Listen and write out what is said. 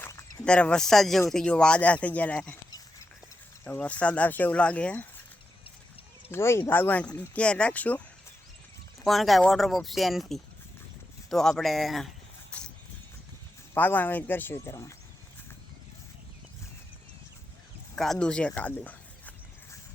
અત્યારે વરસાદ જેવું થઈ ગયું, વાદળા થઈ ગયા, તો વરસાદ આવશે એવું લાગે. જોઈ ભાગવાન ત્યાં રાખશું, પણ કાંઈ વોટર પંપ છે નથી, તો આપણે ભાગવાન કંઈ કરશું. અત્યારમાં કાદુ છે, કાદુ.